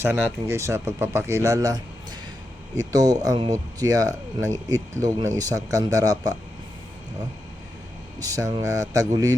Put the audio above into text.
Sa natin guys sa pagpapakilala. Ito ang mutya ng itlog ng isang kandarapa, no? Isang tagulilong.